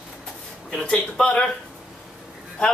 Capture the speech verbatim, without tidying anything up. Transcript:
We're gonna take the butter,